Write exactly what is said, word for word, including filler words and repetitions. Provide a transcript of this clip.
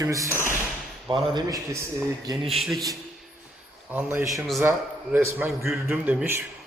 Bana demiş ki e, genişlik anlayışınıza resmen güldüm demiş.